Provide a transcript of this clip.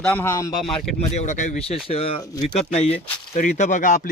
बदाम हा आंबा मार्केटमध्ये एवढा काही विशेष विकत नाही आहे. तर इथं बघा आपली.